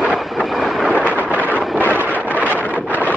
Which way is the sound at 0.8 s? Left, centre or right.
Left.